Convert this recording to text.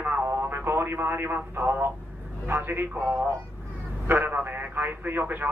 島を向こうに回りますと、田尻港、浦富海水浴場。